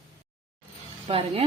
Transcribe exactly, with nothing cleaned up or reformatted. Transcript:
பாருங்க.